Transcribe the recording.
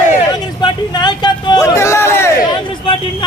Congress party నాయకత్వం, Congress party.